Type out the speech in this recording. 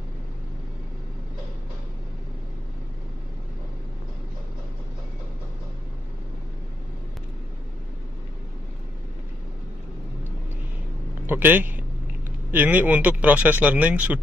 Oke, ini untuk proses learning sudah.